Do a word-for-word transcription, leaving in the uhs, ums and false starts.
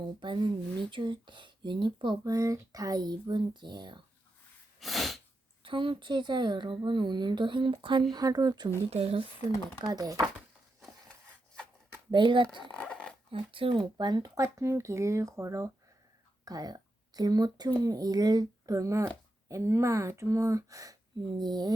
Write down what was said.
오빠는 이미 주 유니폼을 다 입은 뒤에요. 청취자 여러분, 오늘도 행복한 하루 준비되셨습니까? 네. 매일같이 아침 오빠는 똑같은 길을 걸어가요. 길모퉁이를 돌면 엠마 아주머니의.